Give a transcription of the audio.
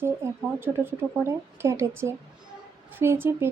এবং ছোটো ছোটো করে কেটেছি। ফ্রিজে।